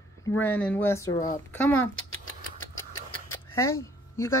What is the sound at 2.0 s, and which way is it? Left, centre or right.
Rodents, left.